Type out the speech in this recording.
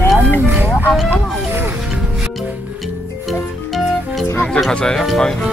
แล้วหนึ่งแล้วเอาเท่าไหร่ลูก 영재 과자예요? 아니.